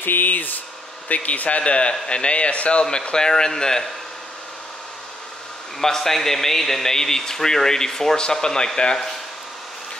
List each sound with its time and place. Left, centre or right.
0.0 s a man's voice: left; by 3.8 s centre
5.8 s speech: centre